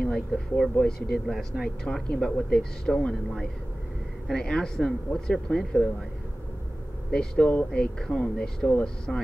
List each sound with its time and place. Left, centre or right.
0.0 s speech: centre
2.5 s speech: centre
7.1 s speech: centre